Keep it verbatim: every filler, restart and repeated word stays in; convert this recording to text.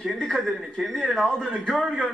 Kendi kaderini kendi eline aldığını gör gör.